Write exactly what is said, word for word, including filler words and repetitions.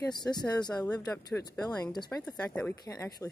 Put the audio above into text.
Guess this has uh, lived up to its billing, despite the fact that we can't actually